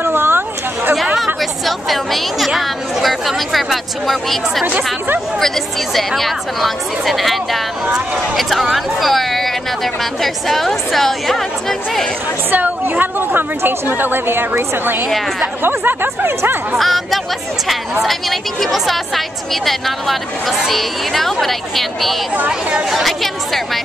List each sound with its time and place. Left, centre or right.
0.0 s a sound: right
1.1 s speech: centre
5.9 s speech: centre
12.4 s a woman's voice: right
16.7 s speech: centre